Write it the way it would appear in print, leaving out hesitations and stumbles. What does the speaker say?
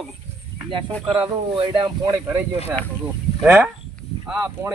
એટલે શું કરા દઉં, એડામાં પોણી ભરાઈ ગયો છે આખો જો. હે? હા, પોણી.